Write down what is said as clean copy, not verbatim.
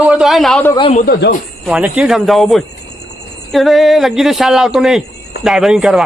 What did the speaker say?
હોય તો આય, ના આવો તો કઈ હું તો જઉં. મને કેવું સમજાવો બોલ? એટલે લગીને શાલ લાવતો નહીં ડ્રાઈવરિંગ કરવા.